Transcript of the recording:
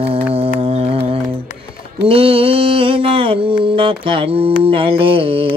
ನೀ ನನ್ನ ಕಣ್ಣಲೇ.